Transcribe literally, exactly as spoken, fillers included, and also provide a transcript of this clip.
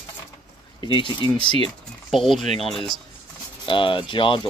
You can, you can see it bulging on his uh, jaw joint.